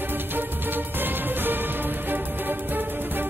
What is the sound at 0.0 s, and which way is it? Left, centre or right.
Music, right.